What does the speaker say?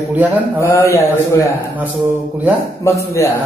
Kuliah kan? Oh iya, kuliah. Masuk kuliah? Masuk kuliah.